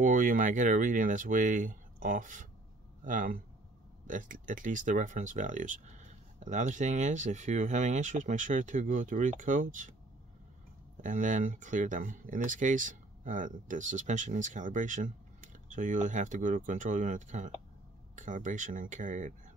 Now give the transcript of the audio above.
Or you might get a reading that's way off, at least the reference values. The other thing is, if you're having issues, make sure to go to read codes and then clear them. In this case, the suspension needs calibration, so you'll have to go to control unit calibration and carry it.